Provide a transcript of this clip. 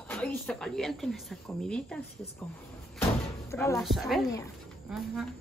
Ay, está caliente nuestra comidita, así es como. Vamos a ver.